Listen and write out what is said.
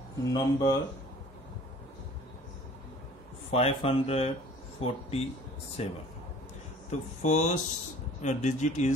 Number 547. The first digit is